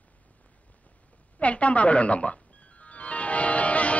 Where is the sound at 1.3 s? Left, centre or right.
Left.